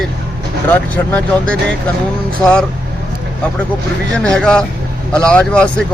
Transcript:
ڈرگ چھڈنا چاہندے نیں، قانون انوسار اپنے کول پروویژن ہیگا علاج واسطے۔